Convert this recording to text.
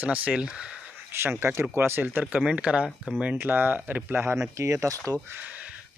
असेल, शंका किरकोळ असेल तर कमेंट करा. कमेंटला रिप्लाय हा नक्की येत असतो.